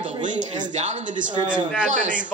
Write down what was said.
The link is down in the description. Plus,